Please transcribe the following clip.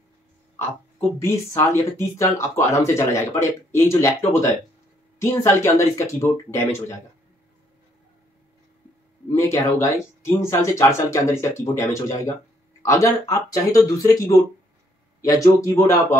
आपको 20 साल या फिर 30 साल आपको आराम से चला जाएगा। पर ये जो लैपटॉप होता है 3 साल के अंदर इसका कीबोर्ड डैमेज हो जाएगा। मैं कह रहा हूँ गाइस, 3 साल से 4 साल के अंदर इसका कीबोर्ड डैमेज हो जाएगा। अगर आप चाहे तो दूसरे कीबोर्ड या जो कीबोर्ड आप